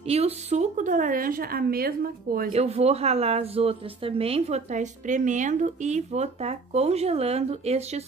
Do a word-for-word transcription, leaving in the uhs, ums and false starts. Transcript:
E o suco da laranja, a mesma coisa. Eu vou ralar as outras também, vou tá espremendo e vou tá congelando este